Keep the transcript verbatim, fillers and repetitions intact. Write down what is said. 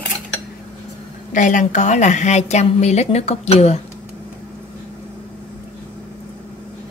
Đây Lan có là hai trăm mi li lít nước cốt dừa.